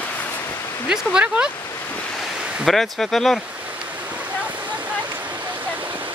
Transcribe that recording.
Vrei să cobori acolo? Vreți, fetelor? Vreau să mă tragi.